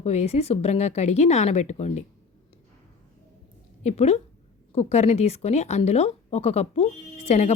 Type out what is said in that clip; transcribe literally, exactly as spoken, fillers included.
వేసి శుభ్రంగా కడిగి నానబెట్టుకోండి. ఇప్పుడు కుక్కర్ని తీసుకొని అందులో ఒక కప్పు శనగ.